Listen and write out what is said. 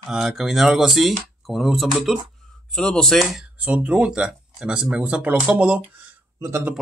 A caminar o algo así, como no me gustan Bluetooth, son los Bose Soundtrue Ultra. Me gustan por lo cómodo, no tanto por